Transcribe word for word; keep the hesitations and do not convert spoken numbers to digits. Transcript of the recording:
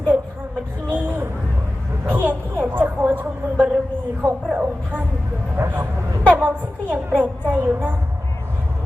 เดินทางมาที่นี่ เพียงแค่อยากจะขอชมบุญบารมีของพระองค์ท่าน แต่หม่อมฉันก็ยังแปลกใจอยู่นะ